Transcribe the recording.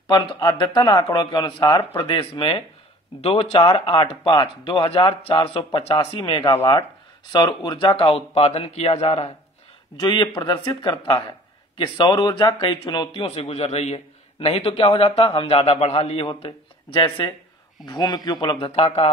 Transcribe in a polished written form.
परंतु अद्यतन आंकड़ों के अनुसार प्रदेश में 2485 मेगावाट सौर ऊर्जा का उत्पादन किया जा रहा है, जो ये प्रदर्शित करता है कि सौर ऊर्जा कई चुनौतियों से गुजर रही है। नहीं तो क्या हो जाता, हम ज्यादा बढ़ा लिए होते, जैसे भूमि की उपलब्धता का।